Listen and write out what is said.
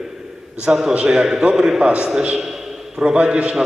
Za to, że jak dobry pasterz prowadzisz nas.